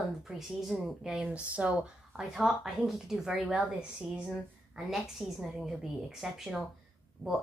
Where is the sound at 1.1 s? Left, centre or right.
Centre.